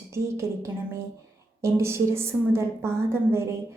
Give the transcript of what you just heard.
ശുദ്ധീകരിക്കണമേ. എന്റെ ശിരസ്സു മുതൽ പാദം വരെ.